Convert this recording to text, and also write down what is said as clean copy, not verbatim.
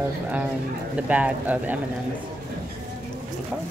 The bag of M&Ms. Okay.